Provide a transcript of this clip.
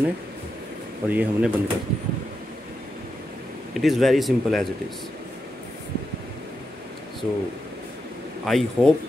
और ये हमने बंद कर दिया। It is very simple as it is. So I hope.